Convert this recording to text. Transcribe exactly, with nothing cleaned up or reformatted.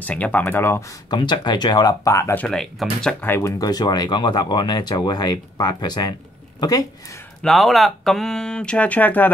乘一百咪得咯。咁即係最後啦，八啊出嚟，咁即係換句説話嚟講，個答案咧就會係八 percent。OK，嗱好啦，咁 check 一 check 睇下。